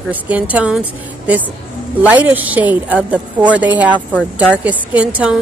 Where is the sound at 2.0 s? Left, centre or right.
Centre.